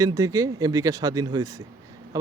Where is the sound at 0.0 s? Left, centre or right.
Centre.